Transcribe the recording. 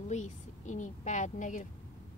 Release any bad negative.